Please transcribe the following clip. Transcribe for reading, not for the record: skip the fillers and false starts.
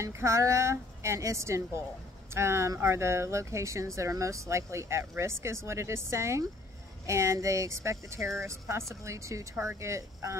Ankara and Istanbul are the locations that are most likely at risk, is what it is saying. And they expect the terrorists possibly to target